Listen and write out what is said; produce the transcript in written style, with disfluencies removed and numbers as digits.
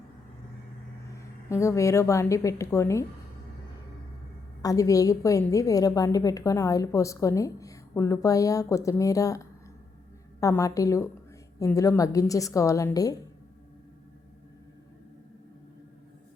ఇంకా వేరే బాండి పెట్టుకొని అది వేగిపోయింది. వేరే బాండి పెట్టుకొని ఆయిల్ పోసుకొని ఉల్లిపాయ, కొత్తిమీర, టమాటీలు ఇందులో మగ్గించేసుకోవాలండి.